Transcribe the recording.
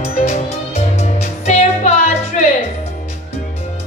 Serpa Tris.